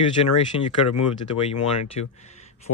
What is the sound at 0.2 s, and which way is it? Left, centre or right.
Speech, left.